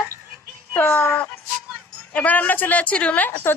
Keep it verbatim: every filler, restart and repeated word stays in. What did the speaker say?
তো এবার আমরা চলে যাচ্ছি রুমে। তো।